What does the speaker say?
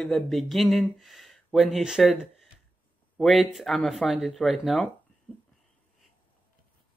The beginning when he said, wait, I'm gonna find it right now.